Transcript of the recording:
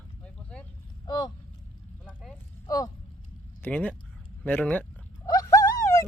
May pusit? Oh. Malaki? Oh. Tingin nga. Meron nga.